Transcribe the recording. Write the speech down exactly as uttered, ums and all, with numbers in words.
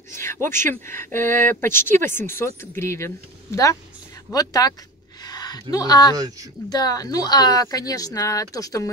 В общем, э, почти восемьсот гривен. Да, вот так. Ну, а, да, ну, а, конечно, то, что мы